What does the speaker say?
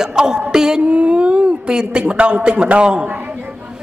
អូសទាញពីបន្តិចម្ដងបន្តិចម្ដង។